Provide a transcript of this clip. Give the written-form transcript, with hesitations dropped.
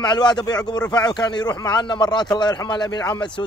مع الوالد أبو يعقوب الرفاعي، وكان يروح معنا مرات الله يرحمه الأمين العام مسعود.